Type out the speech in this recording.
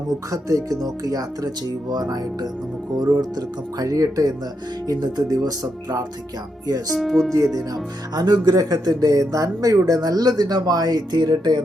മുഖത്തേക്ക് നോക്കി യാത്ര ചെയ്യുവാനായിട്ട് നമുക്ക് ഓരോരുത്തർക്കും കഴിയട്ടെ എന്ന് ഇന്നത്തെ ദിവസം പ്രാർത്ഥിക്കാം. യെസ്, പുതിയ ദിനം അനുഗ്രഹത്തിന്റെ നന്മയുടെ നല്ല ദിനമായി തീരട്ടെ.